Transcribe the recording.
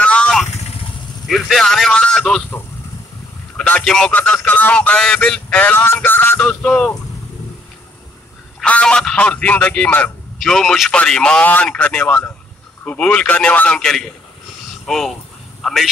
कलाम फिर से आने वाला है दोस्तों। खुदा की मुकद्दस कलाम बाइबिल ऐलान कर रहा है दोस्तों, क़यामत और जिंदगी में जो मुझ पर ईमान करने वालों, कबूल करने वालों के लिए ओ हमेशा।